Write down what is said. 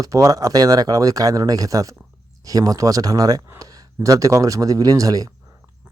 पवार आता येणाऱ्या काळामध्ये काय निर्णय घेतात हे महत्त्वाचं ठरणार आहे. जर ते काँग्रेसमध्ये विलीन झाले.